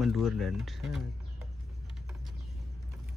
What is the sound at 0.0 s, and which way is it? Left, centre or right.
Speech, centre.